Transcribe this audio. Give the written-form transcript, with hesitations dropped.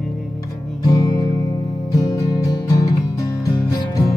(no speech)